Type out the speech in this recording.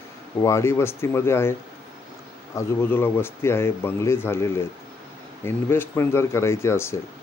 वाडी वस्तीमध्ये आहे, आजूबाजूला वस्ती आहे, बंगले झालेले आहेत. इन्व्हेस्टमेंट जर करायची असेल.